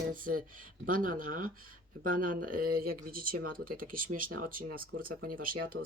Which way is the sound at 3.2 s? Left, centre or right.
Right.